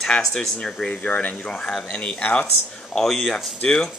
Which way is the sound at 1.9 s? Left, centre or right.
Left.